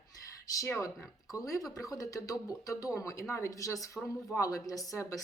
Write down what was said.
Ще одне, коли ви приходите додому і навіть вже сформували для себе.